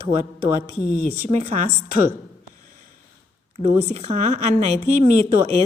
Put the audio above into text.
ตัว T ใช่ไหมคะ st ดูสิคะ อันไหนที่มีตัว